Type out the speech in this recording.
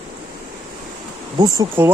Bu su kolay.